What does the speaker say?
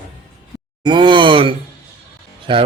Moon.